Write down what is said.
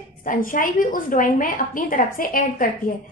सनशाई भी उस ड्राइंग में अपनी तरफ से ऐड करती है।